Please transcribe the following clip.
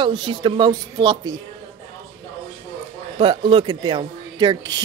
She's the most fluffy. But look at them. They're cute.